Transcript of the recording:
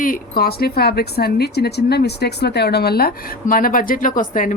Costly fabrics అన్ని చిన్న చిన్న మిస్టేక్స్లో తేవడం వల్ల మన బడ్జెట్లోకి వస్తాయండి.